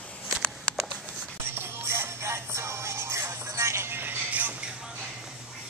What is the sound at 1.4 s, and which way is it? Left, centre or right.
Music, right.